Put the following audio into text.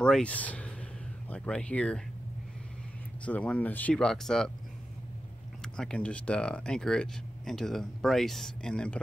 Brace like right here so that when the sheetrock's up, I can just anchor it into the brace and then put